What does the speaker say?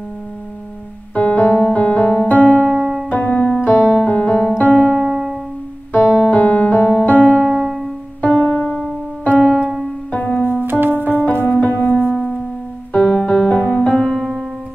(no speech)